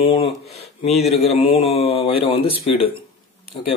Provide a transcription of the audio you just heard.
மீதி இருக்கிற 3 ஒயரை வந்து ஸ்பீடு. ஓகே.